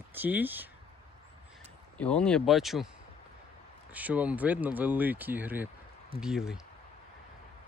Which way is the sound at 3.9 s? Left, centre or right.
Centre.